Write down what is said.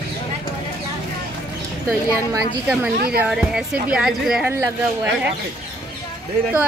तो ये हनुमान जी का मंदिर है और ऐसे भी आज ग्रहण लगा हुआ है। तो।